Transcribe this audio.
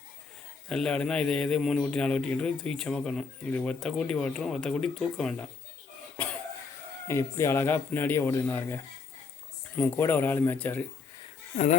வெள்ளை ஆடுனா இதை எது 3 குட்டி 4 குட்டின்றது தூக்கி சுமக்கணும். இது ஒத்த கூட்டி ஓட்டுறோம், ஒத்த கூட்டி தூக்க வேண்டாம். எப்படி அழகாக பின்னாடியே ஓடுதுன்னு பாருங்க. நம்ம கூட ஒரு ஆள் மேய்ச்சார். அதான்.